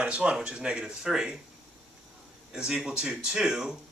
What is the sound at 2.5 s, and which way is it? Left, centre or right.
Speech, centre.